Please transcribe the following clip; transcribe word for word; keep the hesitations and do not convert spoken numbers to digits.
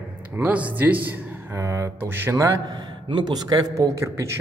У нас здесь э, толщина, ну пускай в пол кирпича.